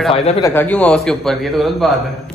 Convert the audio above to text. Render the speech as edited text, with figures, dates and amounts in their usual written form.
फायदा फिर रखा क्यों हुआ उसके ऊपर, ये तो गलत बात है।